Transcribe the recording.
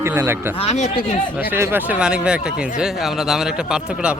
কিনলেন একটা? আমি একটা কিনছি। সেই পাশে মানিক ভাই একটা কিনছে। আমরা দামের একটা পার্থক্য।